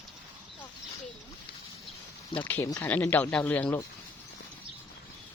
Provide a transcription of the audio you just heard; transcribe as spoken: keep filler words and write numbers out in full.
ดอกเข็ม ดอกเข็มค่ะ อันนั้นดอกดาวเรืองลูก